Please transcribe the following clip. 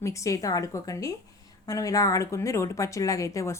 Mixie అయితే ఆడుకోకండి. మనం ఇలా ఆడుకుంది రోటి పచ్చడిలాగా అయితే వస్తుంది.